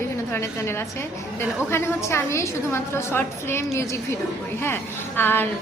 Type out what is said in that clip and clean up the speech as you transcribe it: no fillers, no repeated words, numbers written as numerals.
বিভিন্ন ধরনের চ্যানেল আছে। দেন ওখানে হচ্ছে আমি শুধুমাত্র short film, music video করি, হ্যাঁ। আর